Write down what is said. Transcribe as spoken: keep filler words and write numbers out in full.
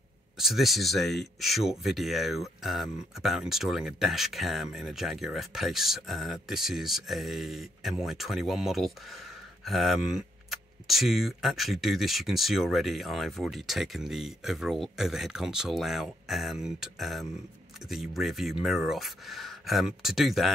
So this is a short video um, about installing a dash cam in a Jaguar F-Pace. Uh, this is a M Y twenty-one model. Um, to actually do this, you can see already I've already taken the overall overhead console out and um, the rear view mirror off. Um, to do that,